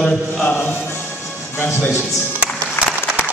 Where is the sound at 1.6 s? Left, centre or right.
Left.